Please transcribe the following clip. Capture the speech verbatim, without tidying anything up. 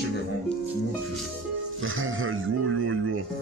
这边有有有有。